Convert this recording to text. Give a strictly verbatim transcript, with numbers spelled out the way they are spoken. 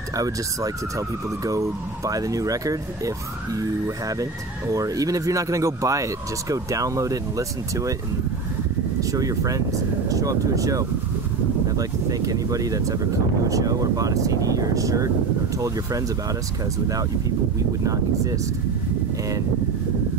I would just like to tell people to go buy the new record if you haven't, or even if you're not gonna go buy it, just go download it and listen to it and show your friends and show up to a show. I'd like to thank anybody that's ever come to a show or bought a C D or a shirt or told your friends about us, 'cause without you people, we would not exist. And